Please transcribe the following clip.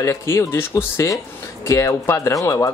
Olha aqui o disco C, que é o padrão, é o